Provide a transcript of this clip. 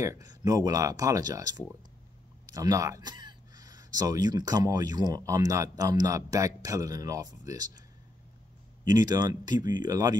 Nor will I apologize for it. I'm not. So you can come all you want. I'm not backpedaling off of this. You need to, people, a lot of